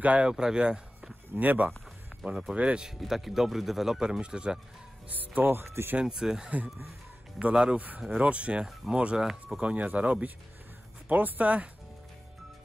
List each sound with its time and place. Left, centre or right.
0.0 s speech: right
0.3 s speech: centre
1.3 s speech: right
2.2 s speech: centre
3.0 s speech: centre
5.0 s speech: right
5.9 s speech: centre
7.5 s speech: centre
8.6 s speech: centre
9.6 s speech: right